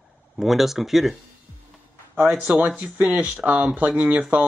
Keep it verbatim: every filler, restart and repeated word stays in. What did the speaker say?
Windows computer. Alright, so once you finished um, plugging in your phone,